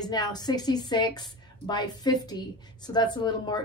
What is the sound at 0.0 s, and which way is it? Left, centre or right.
A woman's voice, centre.